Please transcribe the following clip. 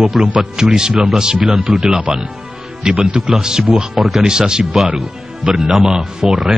24 Juli 1998, dibentuklah sebuah organisasi baru bernama Forera.